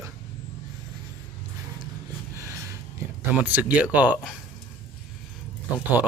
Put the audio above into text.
เนี่ยถ้ามันสึกเยอะก็ ต้องถอด